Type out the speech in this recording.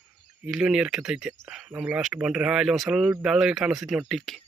ಇಲ್ಲೂ ನೀರು ಕಿತ್ತೈತೆ ನಮ್ಮ ಲಾಸ್ಟ್ ಬೌಂಡ್ರಿ. ಹಾಂ, ಇಲ್ಲಿ ಒಂದು ಸ್ವಲ್ಪ ಬೆಳ್ಳಗೆ ಕಾಣಿಸ್ತೈತಿ ನೋಡಿ ಟಿಕ್ಕಿ.